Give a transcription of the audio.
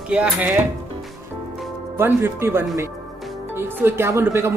किया है 151 में, 151 रुपये का।